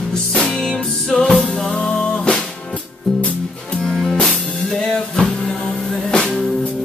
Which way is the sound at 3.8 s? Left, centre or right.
Centre.